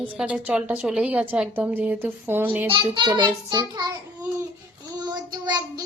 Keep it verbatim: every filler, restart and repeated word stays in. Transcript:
কার্ডের চলটা চলেই গেছে একদম, যেহেতু ফোনের যুগ চলে এসেছে।